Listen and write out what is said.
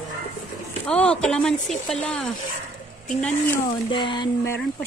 Oh, kalamansi pala. Tingnan nyo. Then, meron pa.